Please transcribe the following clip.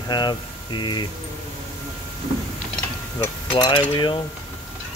Have the flywheel.